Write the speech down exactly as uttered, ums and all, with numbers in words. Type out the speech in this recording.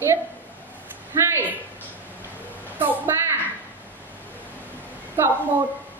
Tiếp hai cộng ba cộng một.